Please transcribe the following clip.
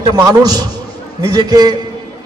একটা মানুষ নিজেকে।